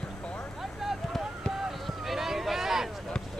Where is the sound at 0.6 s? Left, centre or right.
Centre.